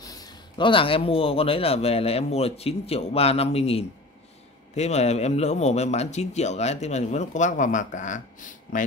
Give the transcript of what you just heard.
Rõ ràng em mua con đấy là về là em mua là 9.350.000. Thế mà em lỡ mồm em bán 9 triệu cái, thế mà vẫn có bác vào mà cả. Mày.